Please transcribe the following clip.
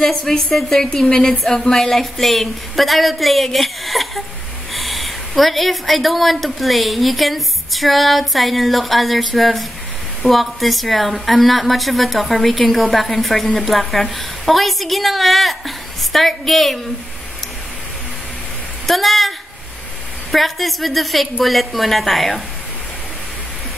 Just wasted 30 minutes of my life playing, but I will play again. What if I don't want to play? You can stroll outside and look others who have walked this realm. I'm not much of a talker. We can go back and forth in the background. Okay, sige na nga. Start game. Ito na! Practice with the fake bullet muna tayo.